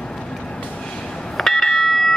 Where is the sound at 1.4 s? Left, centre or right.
Centre.